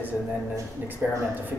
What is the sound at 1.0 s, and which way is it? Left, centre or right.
Speech, right.